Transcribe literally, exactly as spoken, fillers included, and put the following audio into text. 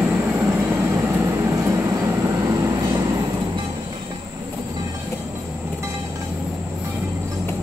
(no speech)